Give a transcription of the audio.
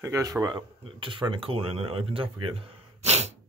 It goes for about just round the corner and then it opens up again.